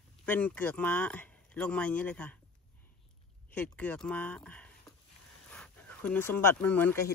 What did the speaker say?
เป็นเกือกม้าลงมาอย่างนี้เลยค่ะ เห็ดเกือกม้า คุณสมบัติมันเหมือนกับเห็ด